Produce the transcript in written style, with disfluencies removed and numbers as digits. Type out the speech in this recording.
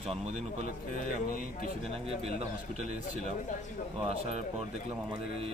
জন্মদিন উপলক্ষে আমি কিছুদিন আগে বেলদা হসপিটালে এসেছিলাম। তো আসার পর দেখলাম আমাদের এই